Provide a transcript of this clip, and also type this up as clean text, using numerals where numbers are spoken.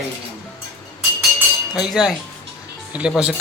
થઈ જાય એટલે પછી.